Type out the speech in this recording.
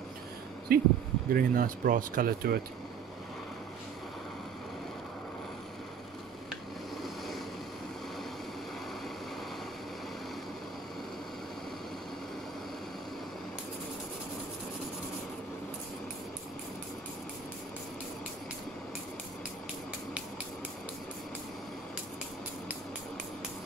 See, getting a nice brass color to it.